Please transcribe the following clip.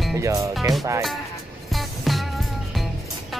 Bây giờ kéo tay.